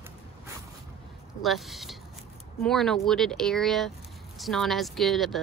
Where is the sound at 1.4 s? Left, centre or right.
Centre.